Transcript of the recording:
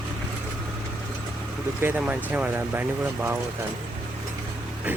దుక్కు అయితే మంచిగా పడుతుంది, బండి కూడా బాగా పోతుంది.